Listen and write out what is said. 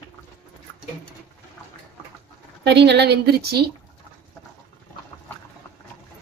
கறி நல்லா வெந்துருச்சு.